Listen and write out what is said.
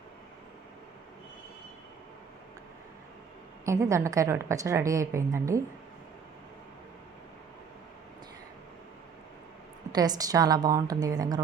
ఇది దొండకాయ రోటి పచ్చడి రెడీ అయిపోయిందండి. టేస్ట్ చాలా బాగుంటుంది ఈ విధంగా.